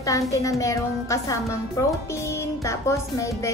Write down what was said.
Importante na merong kasamang protein, tapos may